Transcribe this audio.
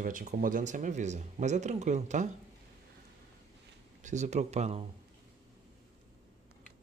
Estiver te incomodando, você me avisa. Mas é tranquilo, tá? Não precisa preocupar, não.